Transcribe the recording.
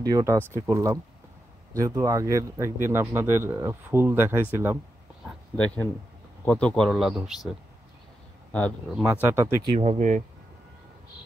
ভিডিওটা আজকে করলাম, যেহেতু আগের একদিন আপনাদের ফুল দেখাইছিলাম। দেখেন কত করলা ধরছে, আর মাচাটাতে কিভাবে।